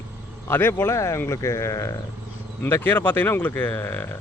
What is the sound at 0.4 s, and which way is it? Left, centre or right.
Speech, left.